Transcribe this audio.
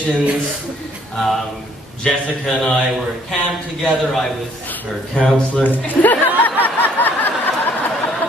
Jessica and I were at camp together. I was her counselor.